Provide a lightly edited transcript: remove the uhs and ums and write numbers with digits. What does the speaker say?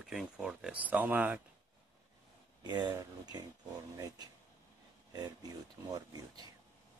Looking for the stomach. Here looking for make her beauty, more beauty.